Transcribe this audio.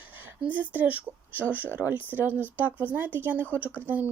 Не за стрижку. Що ж, роль серйозно. Так, ви знаєте, я не хочу картину.